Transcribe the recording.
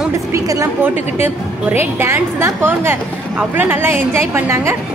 Sound ஸ்பீக்கர்லாம் போட்டுக்கிட்டு ஒரே dance தான் போங்க. அவ்வளோ நல்லா என்ஜாய் பண்ணாங்க.